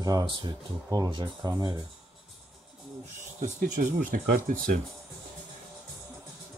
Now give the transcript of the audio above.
Rasvetu, položaj kamere. Što se tiče zvučne kartice,